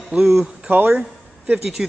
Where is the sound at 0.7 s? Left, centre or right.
Right.